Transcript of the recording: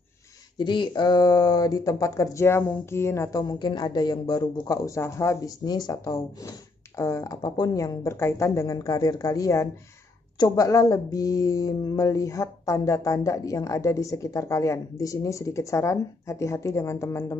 Jadi di tempat kerja mungkin, atau mungkin ada yang baru buka usaha, bisnis, atau apapun yang berkaitan dengan karir kalian, cobalah lebih melihat tanda-tanda yang ada di sekitar kalian. Di sini sedikit saran, hati-hati dengan teman-teman.